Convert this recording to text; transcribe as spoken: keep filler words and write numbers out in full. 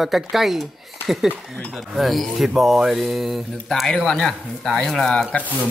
Cay cay. Đây, thịt bò này thì nướng tái đó các bạn nhá, nướng tái xong là cắt vừa.